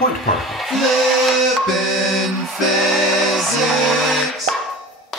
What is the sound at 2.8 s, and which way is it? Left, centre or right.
Music, centre.